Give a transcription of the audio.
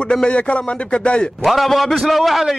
Dhameeye kalamaan dhibka daaye. War abwaabislow waxaa la.